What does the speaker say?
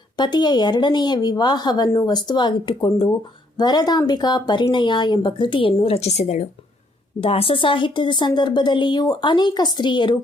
ಪತಿಯ ಎರಡನೆಯ ವಿವಾಹವನ್ನು ವಸ್ತುವಾಗಿಟ್ಟುಕೊಂಡು ವರದಾಂಬಿಕಾ ಪರಿಣಯ ಎಂಬ ಕೃತಿಯನ್ನು ರಚಿಸಿದಳು. ದಾಸ ಸಾಹಿತ್ಯದ ಸಂದರ್ಭದಲ್ಲಿಯೂ ಅನೇಕ ಸ್ತ್ರೀಯರು.